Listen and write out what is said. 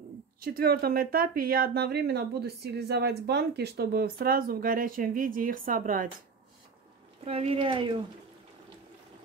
В четвертом этапе я одновременно буду стерилизовать банки, чтобы сразу в горячем виде их собрать. Проверяю.